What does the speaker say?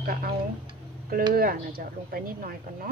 ก็เอาเกลือนะเจ้า ลงไปนิดหน่อยก่อนเนาะ